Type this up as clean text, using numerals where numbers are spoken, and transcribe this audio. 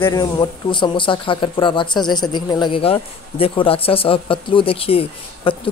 देर में मोटू समोसा खाकर पूरा राक्षस जैसा दिखने लगेगा। देखो राक्षस और पतलू देखिए, पतलू।